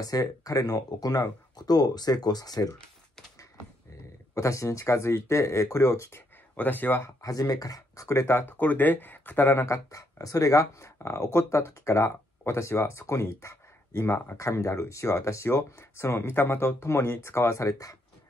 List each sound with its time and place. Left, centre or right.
0.0 s speech: left
4.4 s speech: left
6.5 s speech: left
7.2 s speech: left